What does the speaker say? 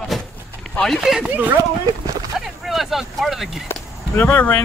Oh, you can't throw it! I didn't realize that was part of the game. Whenever I ran